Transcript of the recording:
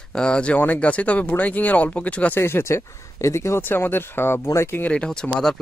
যে অনেক গাছে, তবে ব্রুনাই কিং এর অল্প কিছু গাছে এসেছে। এদিকে হচ্ছে আমাদের ব্রুনাই কিং এর এটা হচ্ছে মাদার।